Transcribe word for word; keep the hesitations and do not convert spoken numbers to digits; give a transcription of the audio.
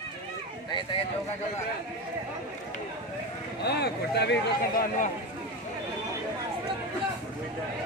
Ah, cortar.